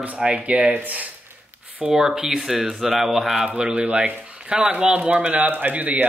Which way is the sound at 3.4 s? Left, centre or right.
Right.